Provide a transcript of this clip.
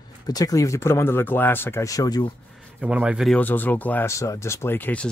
Particularly if you put them under the glass, like I showed you in one of my videos, those little glass display cases.